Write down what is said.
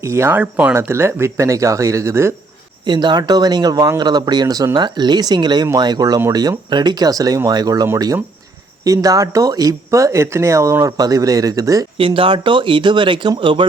யாழ்ப்பாணத்தில் விற்பனைக்காக இருக்குது. இந்த ஆட்டோவை நீங்கள் வாங்குறது அப்படின்னு சொன்னால் லீசிங்லேயும் வாங்கிக்கொள்ள முடியும், ரெடி காசுலையும் வாங்கிக்கொள்ள முடியும். இந்த ஆட்டோ இப்போ எத்தனையாவது ஓனர் பதிவில் இருக்குது. இந்த ஆட்டோ இதுவரைக்கும் எவ்வளவு